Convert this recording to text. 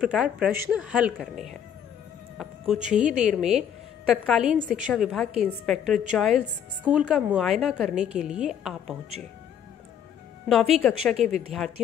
प्रकार प्रश्न हल करने हैं। अब कुछ ही देर में तत्कालीन शिक्षा विभाग के inspector Giles school का मुआयना करने के लिए आ पहुंचे। 9वीं कक्षा के विद्यार्थियों।